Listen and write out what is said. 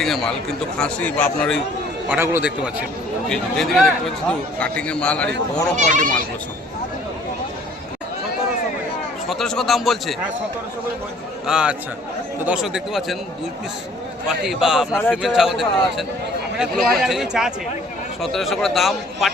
মাল কিন্তু খাসি বা আপনার এই পাঠাগুলো দেখতে পাচ্ছেন। এই যেদিকে দেখতে পাচ্ছি তো কাটিংয়ের মাল আর এই বড় কোয়ালিটির মালগুলো সব 1700 করে দাম বলছে। আচ্ছা, তো দর্শক দেখতে পাচ্ছেন দুই পিস পাটি বা আপনার ফিমেল ছাগল দেখতে পাচ্ছেন, এগুলো বলছে 1700 করে দাম।